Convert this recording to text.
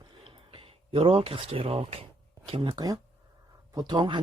요렇게 갔었죠. 요렇게. 기억날까요? 보통 한